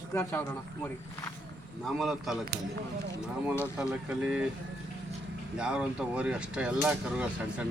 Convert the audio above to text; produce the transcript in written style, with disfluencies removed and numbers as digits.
Scratch ಯಾವ್ದಣ್ಣ ಮೋರಿ? ನಾಮಲ ತಾಲೂಕಲ್ಲಿ ಯಾರು ಅಂತ ಓರಿ ಅಷ್ಟೇ, ಎಲ್ಲ ಕರುಗಳು ಸಣ್ಣ ಸಣ್ಣ.